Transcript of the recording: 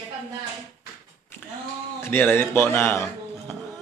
อันนี้อะไรนี่เบาะหน้าเหรอ?